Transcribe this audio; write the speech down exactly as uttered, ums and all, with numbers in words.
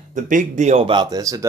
The big deal about this, it